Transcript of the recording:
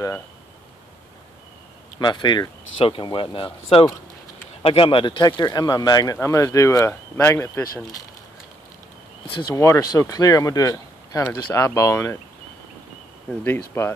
My feet are soaking wet now. So I got my detector and my magnet. I'm going to do a magnet fishing. Since the water's so clear, I'm going to do it kind of just eyeballing it in the deep spot.